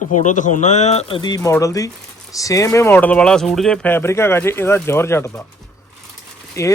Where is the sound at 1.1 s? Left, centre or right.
Left.